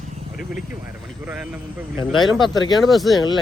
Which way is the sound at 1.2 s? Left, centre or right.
Centre.